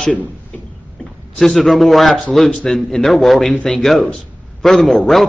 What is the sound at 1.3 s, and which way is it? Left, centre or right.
A man's voice, centre.